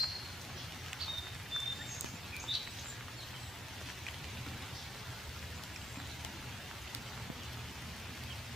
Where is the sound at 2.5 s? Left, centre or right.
Centre.